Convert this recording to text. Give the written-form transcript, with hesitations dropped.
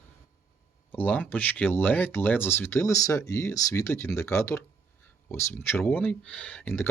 Лампочки ледь-ледь засвітилися, і світить індикатор. Ось він червоний. Індикатор.